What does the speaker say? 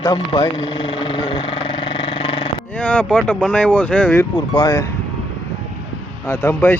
ધમભાઈ અહીંયા પટ બનાવ્યો છે વીરપુર પાસે. આ ધમભાઈ.